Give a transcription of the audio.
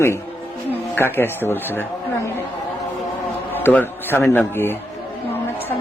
তুমি কাকে আসতে বলছিলে? তোমার স্বামীর নাম কি? মোহাম্মদ।